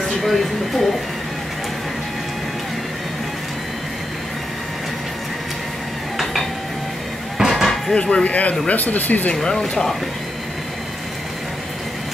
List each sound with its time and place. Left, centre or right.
0.2 s speech: centre
7.3 s a sound: centre
7.9 s speech: left
9.3 s speech: centre